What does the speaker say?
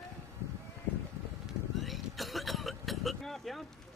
Up, yeah?